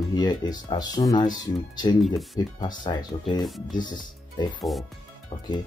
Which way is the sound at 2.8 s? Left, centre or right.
Centre.